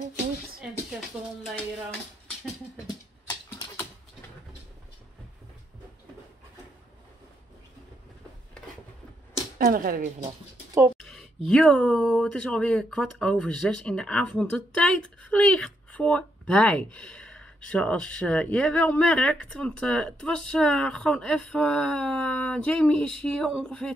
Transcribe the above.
Niet. Enthousiaste honden hier al. En dan ga je er weer vanaf. Top. Yo, het is alweer 6:15 in de avond. De tijd vliegt voorbij. Zoals je wel merkt, want het was gewoon even... Jamie is hier ongeveer